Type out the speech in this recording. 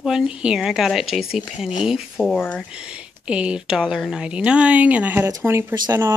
One here I got at JCPenney for $1.99, and I had a 20% off.